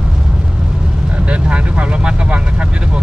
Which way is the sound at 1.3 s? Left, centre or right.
Right.